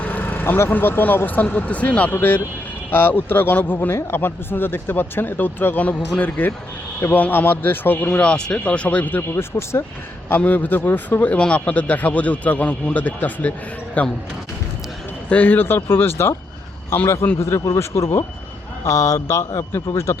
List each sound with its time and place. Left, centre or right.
0.0 s speech: left
2.9 s speech: left
8.1 s a man's voice: centre
9.3 s speech: left
10.2 s a man's voice: left
15.3 s speech: left
17.4 s a man's voice: left